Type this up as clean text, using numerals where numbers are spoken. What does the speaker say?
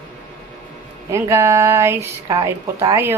Ayan guys, kain po tayo.